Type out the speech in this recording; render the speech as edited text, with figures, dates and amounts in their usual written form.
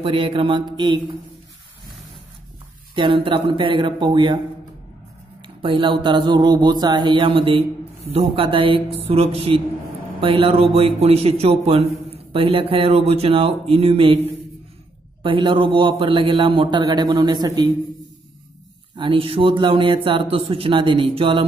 पर्याय क्रमांक 1. त्यानंतर आपण पॅरेग्राफ पाहूया. पहिला उतारा जो रोबोचा आहे, यामध्ये धोकादायक, सुरक्षित. पहिला रोबो 1954. पहिल्या खऱ्या रोबोचे नाव इन्युमेट. पहिला रोबो वापरला गेला मोटारगाड्या बनवण्यासाठी. आणि शोध लावणे याचा अर्थ सूचना देणे. ज्वाला.